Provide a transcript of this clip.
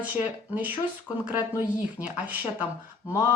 Наче не щось конкретно їхнє, а ще там.